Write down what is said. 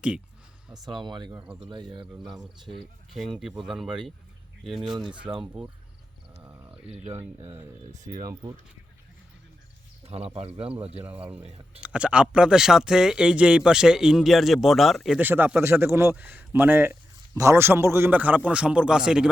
কি? আসসালামু আলাইকুম রহমতুল্লাহ। এই জায়গাটার নাম হচ্ছে খেংটি প্রধানবাড়ি, ইউনিয়ন ইসলামপুর, ইউনিয়ন শ্রীরামপুর, থানা পাটগ্রাম, জেলা লালমনিরহাট। আচ্ছা, আপনাদের সাথে এই যে এই পাশে ইন্ডিয়ার যে বর্ডার, এদের সাথে আপনাদের সাথে কোনো মানে ভালো সম্পর্ক কিংবা খারাপ কোনো সম্পর্ক আছে নাকি?